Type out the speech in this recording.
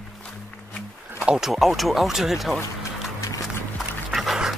Auto, Auto, Auto hinter uns.